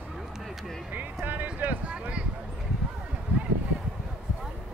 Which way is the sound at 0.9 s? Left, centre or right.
Right.